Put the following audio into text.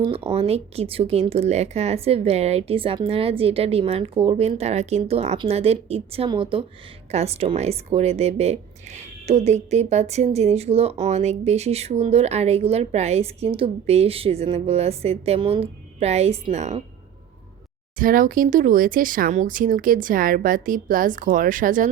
অনেক কিছু কিন্তু লেখা আছে, ভ্যারাইটিস। আপনারা যেটা ডিমান্ড করবেন তারা কিন্তু আপনাদের ইচ্ছা মতো কাস্টমাইজ করে দেবে। তো দেখতেই পাচ্ছেন জিনিসগুলো অনেক বেশি সুন্দর, আর এগুলোর প্রাইস কিন্তু বেশ রিজনেবল আছে, তেমন প্রাইস না। এছাড়াও কিন্তু রয়েছে শামুক ঝিনুকের ঝাড়বাতি প্লাস ঘর সাজানো।